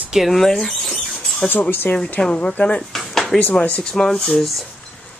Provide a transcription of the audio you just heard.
Get in there. That's what we say every time we work on it. The reason why 6 months is